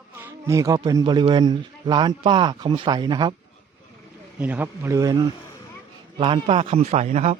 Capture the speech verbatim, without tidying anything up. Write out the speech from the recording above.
นี่ก็เป็นบริเวณร้านป้าคำใสนะครับ นี่นะครับ บริเวณ ร้านป้าคำใสนะครับ